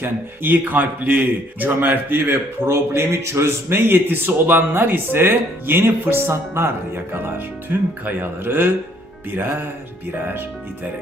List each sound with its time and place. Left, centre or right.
0.0 s speech: right
2.6 s speech: right